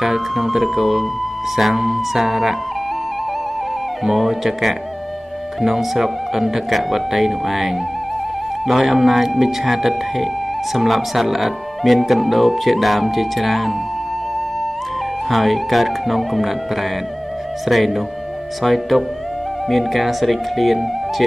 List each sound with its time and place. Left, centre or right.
0.0 s speech: centre
4.0 s speech: centre
8.8 s speech: centre
15.2 s speech: centre
17.6 s speech: centre